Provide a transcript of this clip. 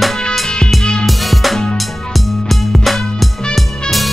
(no speech)